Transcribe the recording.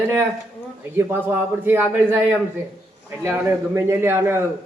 ને હજી પાછો આપણથી આગળ જાય એમ છે, એટલે આને ગમે તે આને.